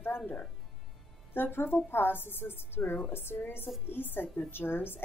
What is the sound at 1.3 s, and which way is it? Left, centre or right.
A woman's voice, left.